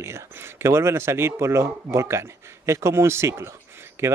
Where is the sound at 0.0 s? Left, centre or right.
Right.